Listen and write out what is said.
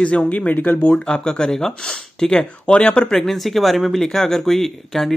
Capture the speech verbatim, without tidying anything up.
चीजें होंगी, medical board आपका करेगा, ठीक है। और यहाँ पर प्रेगनेंसी के बारे में भी लिखा है, अगर कोई कैंडिडेट।